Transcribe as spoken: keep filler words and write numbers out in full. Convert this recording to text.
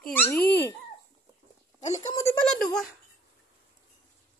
Kiwi. Dali ka mo di bala duwa.